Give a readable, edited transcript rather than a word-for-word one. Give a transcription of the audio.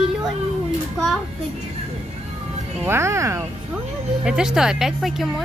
Зеленую карточку. Вау! Это что, опять покемон?